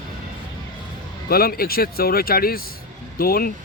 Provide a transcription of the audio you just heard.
कलम 144(2).